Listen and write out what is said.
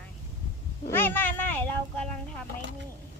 ไม่ไม่ไม่เรากำลังทำไอ้นี่